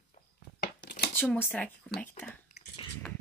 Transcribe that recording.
Deixa eu mostrar aqui como é que tá.